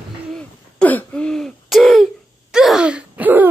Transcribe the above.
Take that.